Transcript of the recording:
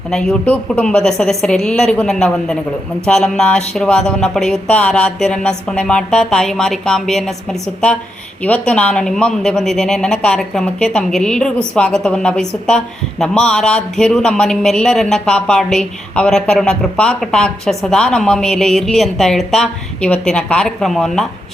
ನನ್ನ ಯೂಟ್ಯೂಬ್ ಕುಟುಂಬದ ಸದಸ್ಯರೆಲ್ಲರಿಗೂ ನನ್ನ ವಂದನೆಗಳು. ಮಂಚಾಲಮ್ಮನ ಆಶೀರ್ವಾದವನ್ನು ಪಡೆಯುತ್ತಾ, ಆರಾಧ್ಯರನ್ನು ಸ್ಮರಣೆ ಮಾಡ್ತಾ, ತಾಯಿ ಮಾರಿಕಾಂಬೆಯನ್ನು ಸ್ಮರಿಸುತ್ತಾ ಇವತ್ತು ನಾನು ನಿಮ್ಮ ಮುಂದೆ ಬಂದಿದ್ದೇನೆ. ನನ್ನ ಕಾರ್ಯಕ್ರಮಕ್ಕೆ ತಮಗೆಲ್ಲರಿಗೂ ಸ್ವಾಗತವನ್ನು ಬಯಸುತ್ತಾ, ನಮ್ಮ ಆರಾಧ್ಯರು ನಮ್ಮ ನಿಮ್ಮೆಲ್ಲರನ್ನು ಕಾಪಾಡಲಿ, ಅವರ ಕರುಣ ಕೃಪಾ ಕಟಾಕ್ಷ ಸದಾ ನಮ್ಮ ಮೇಲೆ ಇರಲಿ ಅಂತ ಹೇಳ್ತಾ ಇವತ್ತಿನ ಕಾರ್ಯಕ್ರಮವನ್ನು.